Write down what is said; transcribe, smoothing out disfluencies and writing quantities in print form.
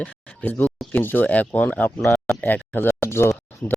Facebook কিন্তু এখন আপনার 1000।